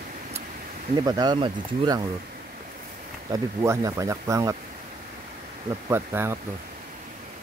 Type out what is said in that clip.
Ini padahal mah di jurang lur, tapi buahnya banyak banget, lebat banget lur.